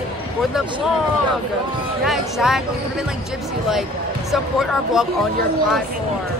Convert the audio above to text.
For the vlog. Yeah, exactly. We could have been like Gypsy, like support our vlog on your platform.